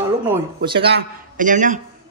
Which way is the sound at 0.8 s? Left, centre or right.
Right.